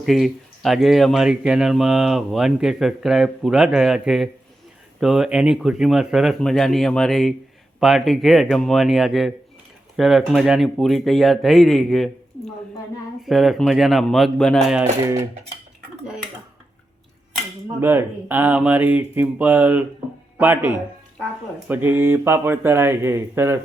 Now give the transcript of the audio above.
થી આજે અમારી ચેનલમાં 1K subscribe પૂરા થયા છે, તો એની ખુશીમાં સરસ મજાની અમારી પાર્ટી છે જમવાની. આજે સરસ મજાની પૂરી તૈયાર થઈ રહી છે. સરસ મજાના મગ બનાવ્યા છે. બસ, આ અમારી સિમ્પલ પાર્ટી. પછી પાપડ તળાય છે સરસ.